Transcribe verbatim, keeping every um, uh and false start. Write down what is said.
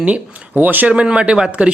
Washerman માટે વાત કરીશું.